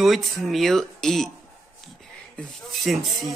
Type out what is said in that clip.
8000.